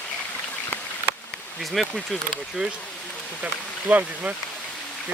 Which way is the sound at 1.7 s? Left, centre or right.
Centre.